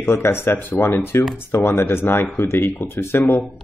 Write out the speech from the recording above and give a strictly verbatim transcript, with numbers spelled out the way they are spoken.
A look at steps one and two. It's the one that does not include the equal to symbol.